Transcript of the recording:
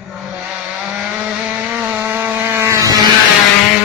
(no speech)